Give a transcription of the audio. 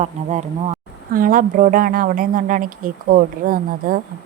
പറഞ്ഞതായിരുന്നു. ആൾ അബ്രോഡാണ്, അവിടെ നിന്നുകൊണ്ടാണ് cake order തന്നത്.